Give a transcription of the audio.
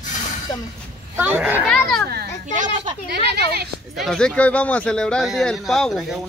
Con cuidado. Así que hoy vamos a celebrar el Día del Pavo.